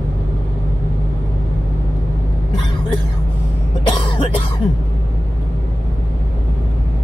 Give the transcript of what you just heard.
(no speech)